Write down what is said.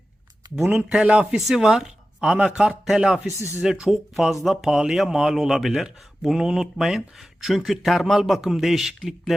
Bunun telafisi var. Anakart telafisi size çok fazla pahalıya mal olabilir. Bunu unutmayın. Çünkü termal bakım değişiklikleri